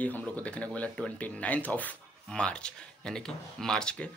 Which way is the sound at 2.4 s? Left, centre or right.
Centre.